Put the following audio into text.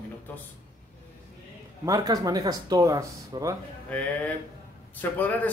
Minutos. Marcas manejas todas, ¿verdad? Se podrá decir.